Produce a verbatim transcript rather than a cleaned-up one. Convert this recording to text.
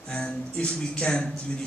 And if we can't unify.